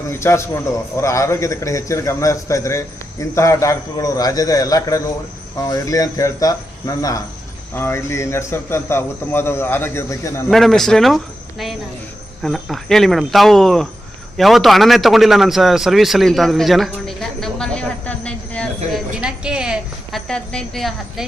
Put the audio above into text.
ವಿಚಾರಿಸ್ಕೊಂಡು ಅವರ ಆರೋಗ್ಯದ ಕಡೆ ಹೆಚ್ಚಿನ ಗಮನ ಹರಿಸ್ತಾ ಇದ್ದಾರೆ. ಇಂತಹ ಡಾಕ್ಟ್ರುಗಳು ರಾಜ್ಯದ ಎಲ್ಲ ಕಡೆಯಲ್ಲೂ ಇರಲಿ ಅಂತ ಹೇಳ್ತಾ ನನ್ನ ಇಲ್ಲಿ ನಡೆಸಿರ್ತಂಥ ಉತ್ತಮವಾದ ಆರೋಗ್ಯದ ಬಗ್ಗೆ ನಾನು ಮೇಡಮ್ ಹೆಸರೇನು? ನಯನ. ಹೇಳಿ ಮೇಡಮ್, ತಾವು ಯಾವತ್ತೂ ಹಣನೇ ತಗೊಂಡಿಲ್ಲ ನನ್ನ ಸರ್ವೀಸಲ್ಲಿ ಅಂತಂದ್ರೆ ನಿಜನಾ? ತಗೊಂಡಿಲ್ಲ. ನಮ್ಮಲ್ಲಿ 10-15 ದಿನಕ್ಕೆ 10-15 15.